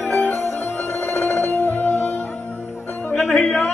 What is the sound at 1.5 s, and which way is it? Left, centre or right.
Music, left.